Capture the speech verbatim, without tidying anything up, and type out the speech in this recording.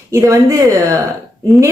இதை வந்து.